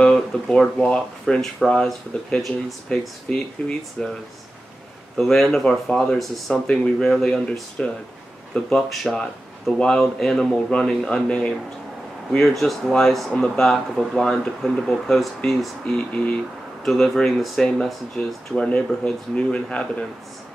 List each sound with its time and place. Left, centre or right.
0.0 s speech: centre
5.1 s speech: centre
6.5 s speech: centre
15.8 s speech: centre
16.8 s speech: centre
18.6 s speech: left